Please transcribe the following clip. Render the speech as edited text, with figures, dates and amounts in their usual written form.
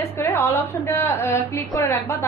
করে অল অপশনটা ক্লিক করে রাখবা।